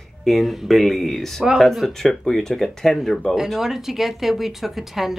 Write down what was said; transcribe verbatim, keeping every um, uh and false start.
in Belize. Well, that's the trip where you took a tender boat. In order to get there, we took a tender.